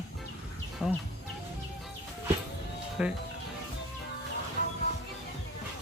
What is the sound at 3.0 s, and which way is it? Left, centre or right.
Speech, centre.